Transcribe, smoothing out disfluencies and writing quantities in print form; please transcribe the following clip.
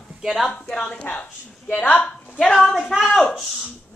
Get up, get on the couch. Get up, get on the couch!